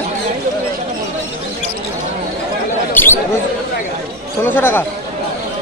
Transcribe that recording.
1600 টাকা।